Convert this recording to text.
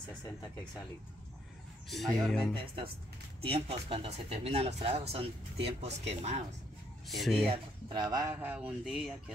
60 quetzalitos. Y mayormente estos tiempos, cuando se terminan los trabajos, son tiempos quemados. Que día trabaja un día, que